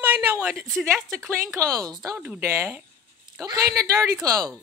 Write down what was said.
Might not want to see, that's the clean clothes. Don't do that. Go play in the dirty clothes.